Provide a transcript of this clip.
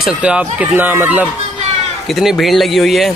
सकते हो आप कितना मतलब कितनी भीड़ लगी हुई है।